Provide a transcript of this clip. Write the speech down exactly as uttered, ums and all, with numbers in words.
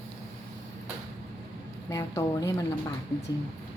แมวโตนี่มันลำบากจริงๆ